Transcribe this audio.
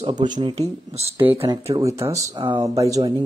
Opportunity, stay connected with us by joining.